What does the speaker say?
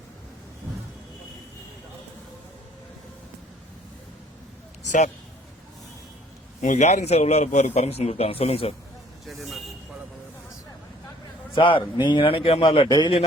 Sir, உங்களுக்கு யாருங்க sir உள்ளார போறதுக்கு பர்மிஷன் கொடுத்தாங்க? சொல்லுங்க சார். சார், நீங்க நினைக்கிற மாதிரி இல்லை. டெய்லி.